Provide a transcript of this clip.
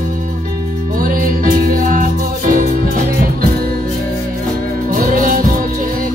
Por el día columna de nube, por la noche.